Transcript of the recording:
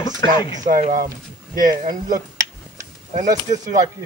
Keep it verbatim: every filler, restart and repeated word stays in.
Snake. So um, yeah, and look, and that's just like.